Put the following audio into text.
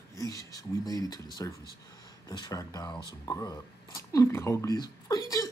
Gracious, we made it to the surface. Let's track down some grub. We be hungry as freezes.